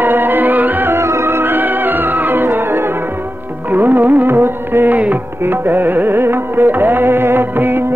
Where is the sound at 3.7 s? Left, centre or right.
Right.